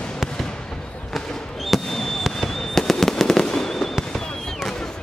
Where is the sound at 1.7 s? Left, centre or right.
Centre.